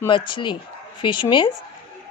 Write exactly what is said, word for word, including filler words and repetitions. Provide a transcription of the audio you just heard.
मछली। Fish means.